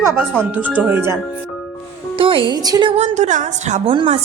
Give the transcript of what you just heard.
বাবা সন্তুষ্ট হয়ে যান। তো এই ছিল বন্ধুরা শ্রাবণ মাস।